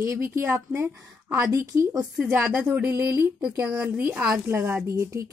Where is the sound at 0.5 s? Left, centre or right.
Right.